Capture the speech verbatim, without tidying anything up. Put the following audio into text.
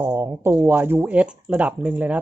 ของตัว US ระดับหนึ่งเลยนะ